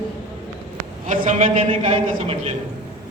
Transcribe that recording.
असंवैधानिक आहेत असं म्हटलेलं.